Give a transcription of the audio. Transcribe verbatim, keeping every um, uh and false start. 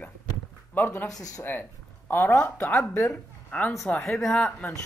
برضو نفس السؤال، آراء تعبر عن صاحبها من.